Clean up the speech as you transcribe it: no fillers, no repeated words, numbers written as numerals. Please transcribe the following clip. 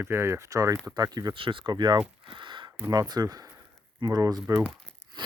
Wieje. Wczoraj to taki wietrzysko wiał. W nocy mróz był.